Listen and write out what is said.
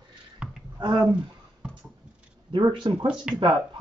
There were some questions about